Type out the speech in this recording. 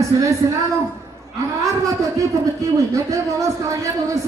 Hacia de ese lado, arma tu equipo, mi kiwi. Ya tengo dos caballeros de ese.